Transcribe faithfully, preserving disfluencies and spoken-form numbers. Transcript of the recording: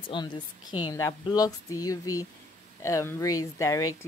On the skin that blocks the U V um, rays directly.